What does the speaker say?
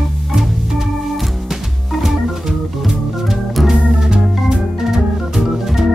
(no speech)